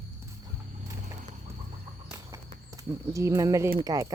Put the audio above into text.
ดีมันมาเล่นไก่